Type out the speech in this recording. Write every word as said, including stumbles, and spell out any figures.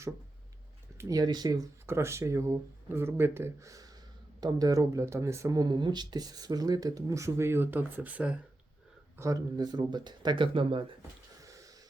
Що я вирішив краще його зробити там, де роблять, а не самому мучитися, сверлити, тому що ви його так це все гарно не зробите, так як на мене.